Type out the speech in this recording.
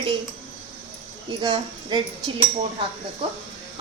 ಈಗ red chilli powder ಹಾಕಬೇಕು.